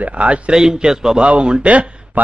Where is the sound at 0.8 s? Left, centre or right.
Centre.